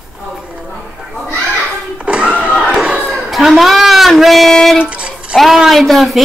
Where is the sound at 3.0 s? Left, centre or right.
Centre.